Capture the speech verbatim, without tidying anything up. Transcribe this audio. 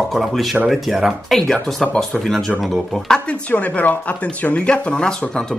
Coccola, pulisce la lettiera e il gatto sta a posto fino al giorno dopo. Attenzione però, attenzione, il gatto non ha soltanto